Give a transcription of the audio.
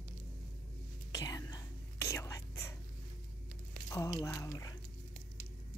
can kill it. All our.